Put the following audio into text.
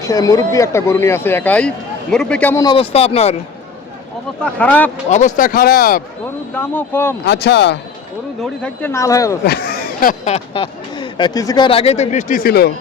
মুরব্বী একটা গরু নিয়ে আছে একাই। মুরব্বী, কেমন অবস্থা আপনার? অবস্থা খারাপ। অবস্থা খারাপ। গরুর দামও কম। আচ্ছা। গরু ধরি থাকতে নাল হয়ে গেছে। কিছুক্ষণ আগেই তো বৃষ্টি ছিল।